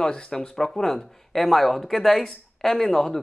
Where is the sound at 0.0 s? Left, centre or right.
Centre.